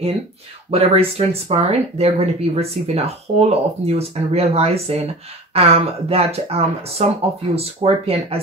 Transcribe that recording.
In whatever is transpiring, they're going to be receiving a whole lot of news and realizing that some of you Scorpion has